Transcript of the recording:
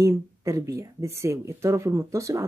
تربيع بتساوي الطرف المتصل على.